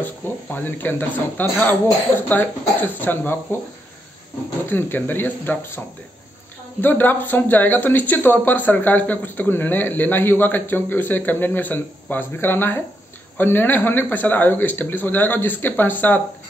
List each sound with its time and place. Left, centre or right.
0.0 s speech: left
4.6 s speech: left
6.8 s speech: left